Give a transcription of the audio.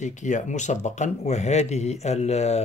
مسبقا، وهذه.